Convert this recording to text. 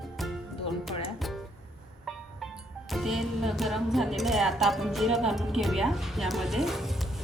2 पळ्या. तेल गरम झालेलं आहे. आता आपण जिरं घालून घेऊया यामध्ये.